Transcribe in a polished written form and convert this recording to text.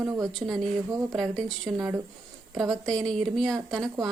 వచ్చునని యెహోవా ప్రకటించుచున్నాడు. ప్రవక్త అయిన యిర్మీయా తనకు.